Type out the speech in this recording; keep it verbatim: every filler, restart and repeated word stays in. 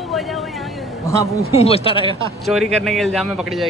वहाँ वो बचता रहेगा, चोरी करने के इल्जाम में पकड़ी जाएगी।